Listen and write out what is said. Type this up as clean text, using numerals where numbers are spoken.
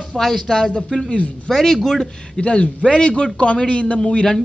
5 stars. The film is very good. It has very good comedy in the movie.